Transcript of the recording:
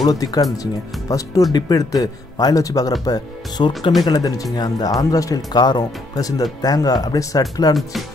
அவ்வளோ திக்காக இருந்துச்சுங்க. ஃபஸ்ட்டு ஒரு டிப் எடுத்து வாயில் வச்சு பார்க்குறப்ப சொர்க்கமே கண்ணு தெரிஞ்சுங்க. அந்த ஆந்திரா ஸ்டைல் காரம் ப்ளஸ் இந்த தேங்காய் அப்படியே சட்டிலாக இருந்துச்சு.